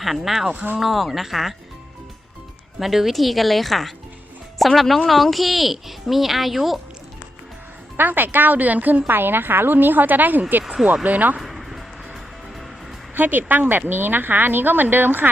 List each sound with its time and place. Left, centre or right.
0.0 s speech: centre
0.5 s a woman's voice: right
0.8 s speech: centre
2.7 s speech: centre
7.9 s a woman's voice: right
11.3 s music: centre
13.1 s speech: right